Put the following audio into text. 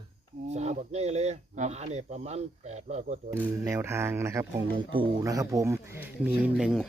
สาบักใหญ่เลย ครับ หมาเนี่ยประมาณ800กว่าตัว เป็นแนวทางนะครับของหลวงปู่นะครับผมมี